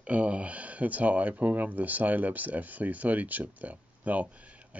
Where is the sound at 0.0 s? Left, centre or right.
Right.